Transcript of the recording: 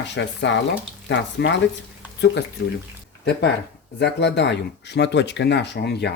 Наше сало та смалець в цю кастрюлю. Тепер закладаю шматочки нашого м'яса.